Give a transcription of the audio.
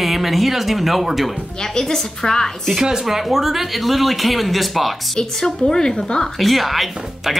And he doesn't even know what we're doing. Yep, it's a surprise. Because when I ordered it, it literally came in this box. It's so boring of a box. Yeah, I got